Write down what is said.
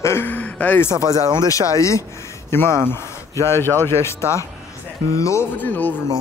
É isso, rapaziada. Vamos deixar aí. E, mano, já já o Jest tá novo de novo, irmão.